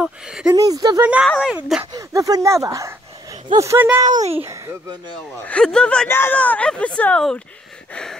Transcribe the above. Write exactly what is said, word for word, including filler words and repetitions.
It means the finale! The, the finale. The finale! The vanilla. The vanilla episode!